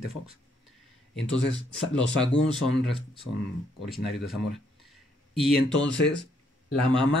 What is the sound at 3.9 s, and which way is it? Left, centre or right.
Speech, centre.